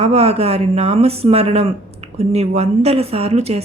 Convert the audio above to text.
బాబాగారి నామస్మరణం కొన్ని వందల సార్లు చేస్తారు.